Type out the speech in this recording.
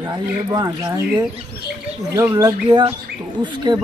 ये वहाँ जाएंगे, जब लग गया तो उसके।